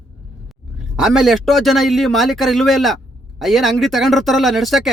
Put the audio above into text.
ಆಮೇಲೆ ಎಷ್ಟೋ ಜನ ಇಲ್ಲಿ ಮಾಲೀಕರು ಇಲ್ಲವೇ ಇಲ್ಲ. ಏನು ಅಂಗಡಿ ತಗೊಂಡಿರ್ತಾರಲ್ಲ ನಡ್ಸೋಕ್ಕೆ.